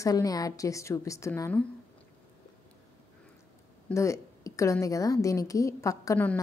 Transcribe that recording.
పూసల్ని add చేసి చూపిస్తున్నాను. ఇక్కడ ఉంది కదా, దీనికి పక్కనున్న.